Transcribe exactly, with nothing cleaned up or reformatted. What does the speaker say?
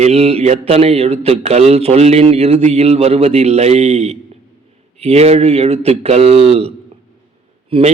எத்தனை எழுத்துக்கள் சொல்லின் இறுதியில் வருவதில்லை? ஏழு எழுத்துக்கள்.